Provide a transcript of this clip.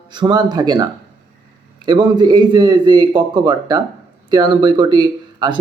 সমান থাকে না। এবং যে এই যে কক্ষপথটা 93 কোটি 80।